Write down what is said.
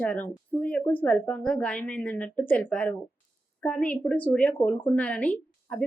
సూర్యకు స్వల్పంగా గాయమైనట్టు తెలిపారు. కానీ ఇప్పుడు సూర్య కోలుకున్నారని.